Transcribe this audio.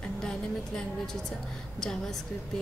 And dynamic language is a JavaScript.